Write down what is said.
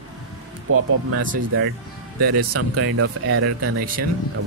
Pop-up message that there is some kind of error connection.